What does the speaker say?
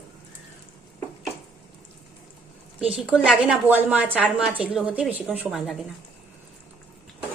বেশিক্ষণ লাগে না, বোয়াল মাছ আর মাছ এগুলো হতে বেশিক্ষণ সময় লাগে না।